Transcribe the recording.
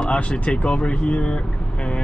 I'll actually take over here.